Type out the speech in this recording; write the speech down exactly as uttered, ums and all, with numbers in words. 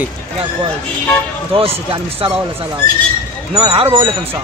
لا كويس، متوسط يعني، مش صعب ولا سهل قوي، إنما العربي هو اللي كان صعب.